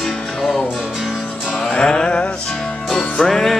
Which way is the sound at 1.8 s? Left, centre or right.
Centre.